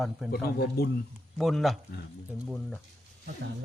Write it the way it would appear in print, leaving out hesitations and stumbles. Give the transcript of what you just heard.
อน เป๋น เปิ้นฮ้องว่าบุญ บุญเนาะ บุญ เป๋นบุญเนาะ ภาษา